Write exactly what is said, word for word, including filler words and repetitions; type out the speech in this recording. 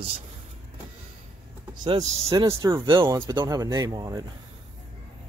It says Sinister Villains, but don't have a name on it.